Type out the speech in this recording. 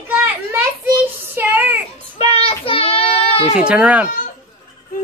Got messy shirt. Let me see, turn around.